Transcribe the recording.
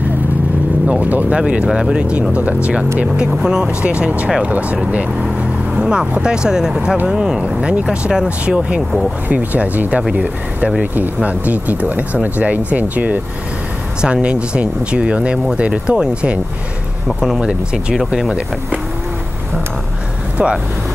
の音、W とか WT の音とは違って、結構この自転車に近い音がするんで、まあ個体差でなく多分何かしらの仕様変更、BB チャージ、W、WT、まあ、DT とかね、その時代2013年、2014年モデルと2000、まあ、このモデル2016年モデルかなとは。